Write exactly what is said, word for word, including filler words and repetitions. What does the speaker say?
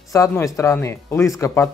С одной стороны лыска под